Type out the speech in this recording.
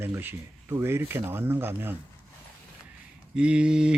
된 것이 또 왜 이렇게 나왔는가 하면 이